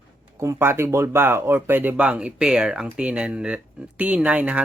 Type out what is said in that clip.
Compatible ba or pwede bang i-pair ang T900